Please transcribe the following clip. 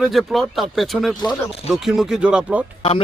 যে প্লট তার পেছনের প্লট এবং দক্ষিণমুখী জোড়া প্লট। সামনে।